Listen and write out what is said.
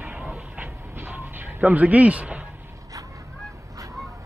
Comes the geese.